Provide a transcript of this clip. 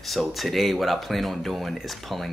So today what I plan on doing is pulling